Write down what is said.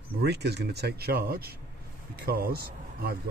Marika's going to take charge because I've got